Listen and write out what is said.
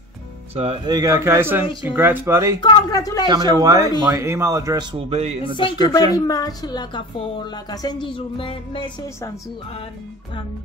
So there you go, Kaysen. Congrats, buddy. Congratulations, Coming your way. Buddy. My email address will be in the description. Thank you very much, for sending your message and.